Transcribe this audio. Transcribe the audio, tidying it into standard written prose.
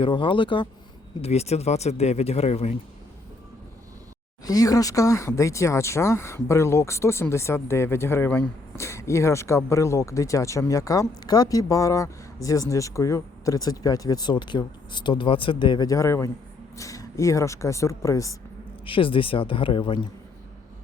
Рогалика 229 гривень. Іграшка дитяча брелок 179 гривень. Іграшка брелок дитяча м'яка капібара зі знижкою 35% 129 гривень. Іграшка сюрприз 60 гривень.